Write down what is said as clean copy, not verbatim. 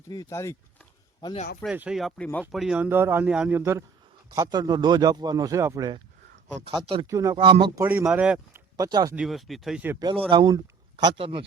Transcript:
30 તારીખ અને આપણે છે આપણી મગફળીની અંદર આની અંદર ખાતરનો ડોઝ આપવાનો છે. આપણે ખાતર કયું નાખો? આ મગફળી મારે 50 દિવસની થઈ છે. પહેલો રાઉન્ડ ખાતરનો.